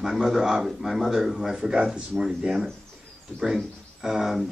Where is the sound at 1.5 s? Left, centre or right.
Centre.